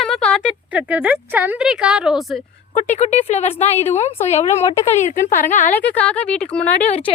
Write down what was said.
நம்ம பார்த்துட்டு இருக்கிறது சந்திரிகா ரோஸு. குட்டி குட்டி ஃப்ளவர்ஸ் தான் இதுவும். ஸோ எவ்வளோ மொட்டுக்கள் இருக்குன்னு பாருங்கள். அழகுக்காக வீட்டுக்கு முன்னாடி ஒரு